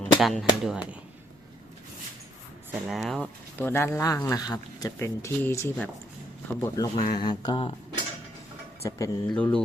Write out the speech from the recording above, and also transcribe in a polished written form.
กั้นให้ด้วย เสร็จแล้วตัวด้านล่างนะครับ จะเป็นที่ที่แบบพอบดลงมาก็ จะเป็นรู